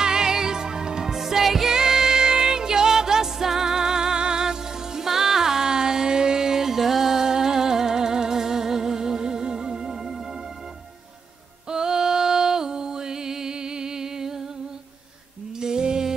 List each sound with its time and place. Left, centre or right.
0.0 s music: centre
11.7 s music: centre
15.6 s music: centre